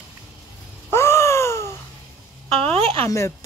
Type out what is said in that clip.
I am a